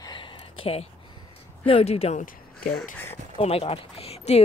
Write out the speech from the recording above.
Okay. No, dude, don't. Don't. Oh my god. Dude.